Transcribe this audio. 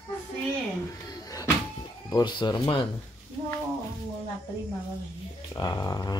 Sí. Por su hermana. No, una prima va a venir. Ah.